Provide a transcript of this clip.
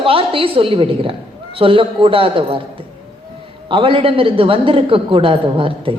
வார்த்தையை சொல்லிவிடுகிறார். சொல்லக்கூடாத வார்த்தை, அவளிடமிருந்து வந்திருக்கக்கூடாத வார்த்தை.